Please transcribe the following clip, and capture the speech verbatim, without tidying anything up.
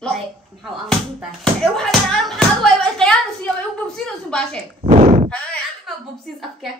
Hay, maxaa u aamusan tahay? Ee waxaa maxaa adigu ay khiyaanaysiiyo ay u bobsinayso baashe. Adiga bobsiis afkaa.